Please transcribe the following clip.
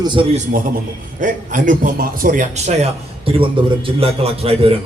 Service മോഹം വന്നു. അക്ഷയ തിരുവനന്തപുരം ജില്ലാ കളക്ടറായിട്ട് വരണം.